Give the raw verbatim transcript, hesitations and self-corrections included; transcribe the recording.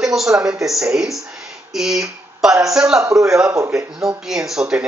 Tengo solamente seis y para hacer la prueba, porque no pienso tener